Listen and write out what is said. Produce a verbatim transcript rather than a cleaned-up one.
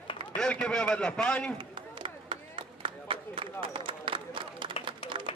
Wielkie brawa dla pań.